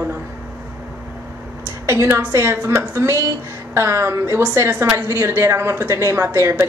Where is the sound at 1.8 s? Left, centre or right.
Right.